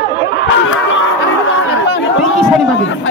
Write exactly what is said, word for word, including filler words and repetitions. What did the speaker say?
Tei kisani bagwi.